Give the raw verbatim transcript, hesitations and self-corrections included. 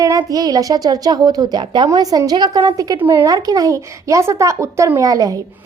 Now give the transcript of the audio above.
देण्यात येईल अशा चर्चा होत होत्या. त्यामुळे संजय काकांना तिकीट मिळणार की नाही यास आता उत्तर मिळाले आहे.